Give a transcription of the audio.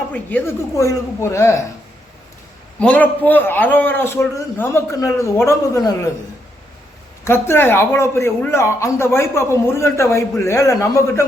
அப்புறம் எதுக்கு கோயிலுக்கு போகிற? முதல்ல போ. அரோகரா சொல்கிறது நமக்கு நல்லது, உடம்புக்கு நல்லது. கத்துற அவ்வளோ பெரிய உள்ள அந்த வைப்பு அப்போ முருகன்ட்ட வைப்பு இல்லையா? இல்லை நம்மக்கிட்ட.